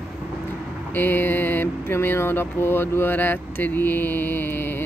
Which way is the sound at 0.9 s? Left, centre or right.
Left.